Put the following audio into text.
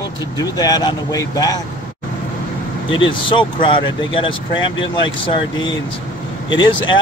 To do that on the way back. It is so crowded. They got us crammed in like sardines. It is.